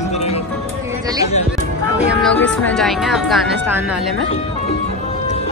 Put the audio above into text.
चलिए अभी हम लोग इसमें जाएंगे अफगानिस्तान वाले में।